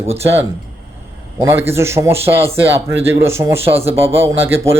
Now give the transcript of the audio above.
বুঝছেন? ওনার কিছু সমস্যা আছে, আপনার যেগুলো সমস্যা আছে বাবা, ওনাকে পরে।